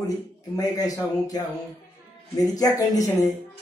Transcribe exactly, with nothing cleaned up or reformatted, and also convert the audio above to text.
बोली कि मैं कैसा हूँ, क्या हूँ, मेरी क्या कंडीशन है।